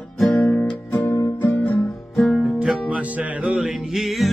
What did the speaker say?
I took my saddle in